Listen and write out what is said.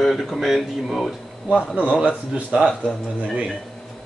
The Command D mode? Well, I don't know. Let's do start anyway.